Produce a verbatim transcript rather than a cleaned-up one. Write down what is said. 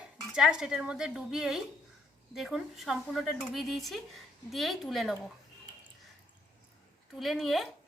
Just এটার মধ্যে ডুবিয়েই দেখুন সম্পূর্ণটা ডুবিয়ে দিয়েছি, দিয়েই তুলে নেব। তুলে নিয়ে।